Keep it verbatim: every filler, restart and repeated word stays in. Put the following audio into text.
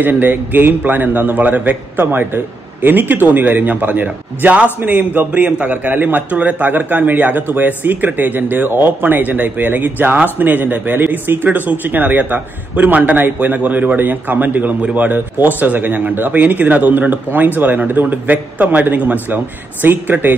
Agent game plan എന്താണെന്ന് വളരെ വ്യക്തമായിട്ട് എനിക്ക് തോന്നിയ കാര്യം ഞാൻ പറഞ്ഞുതരാം. ജാസ്മിനെയും ഗബ്രിയെയും തകർക്കാൻ അല്ലെങ്കിൽ മറ്റുള്ളവരെ തകർക്കാൻ വേണ്ടി അകത്തുപോയ secret agent open agent ആയി പോയി, അല്ലെങ്കിൽ ജാസ്മിൻ ഏജന്റ് ആയി പോയി, അല്ലെങ്കിൽ ഈ സീക്രട്ട് സൂക്ഷിക്കാൻ അറിയാത്ത ഒരു മണ്ടനായി പോയി എന്നൊക്കെ പറഞ്ഞ ഒരുപാട് ഞാൻ കമന്റുകളും ഒരുപാട് പോസ്റ്റേഴ്സ് ഒക്കെ ഞാൻ കണ്ടു. അപ്പൊ എനിക്കിതിനകത്ത് ഒന്ന് രണ്ട് പോയിന്റ്സ് പറയാനുണ്ട്. ഇതുകൊണ്ട് വ്യക്തമായിട്ട് നിങ്ങൾക്ക് മനസ്സിലാവും സീക്രട്ട്.